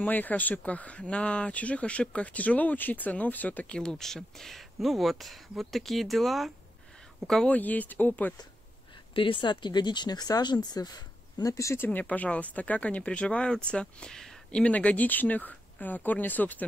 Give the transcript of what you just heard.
Моих ошибках. На чужих ошибках тяжело учиться, но все-таки лучше. Ну вот, вот такие дела. У кого есть опыт пересадки годичных саженцев, напишите мне, пожалуйста, как они приживаются, именно годичных корнесобственных.